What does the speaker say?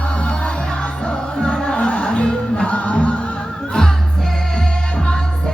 날아든다. 만세 만세.